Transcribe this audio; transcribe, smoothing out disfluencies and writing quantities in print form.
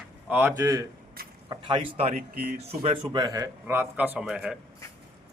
आज 28 तारीख की सुबह सुबह है, रात का समय है।